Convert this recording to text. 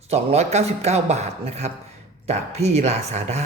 299 บาทนะครับ จากพี่ลาซาด้า